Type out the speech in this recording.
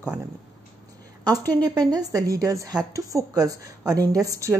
Economy. After independence, the leaders had to focus on industrial